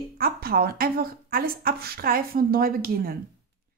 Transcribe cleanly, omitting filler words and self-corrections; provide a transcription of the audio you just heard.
Abhauen, einfach alles abstreifen und neu beginnen.